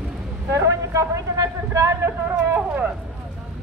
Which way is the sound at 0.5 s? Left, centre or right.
Right.